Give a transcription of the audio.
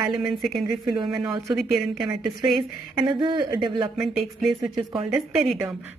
Xylem and secondary phloem and also the parenchymatous rays, another development takes place which is called as periderm.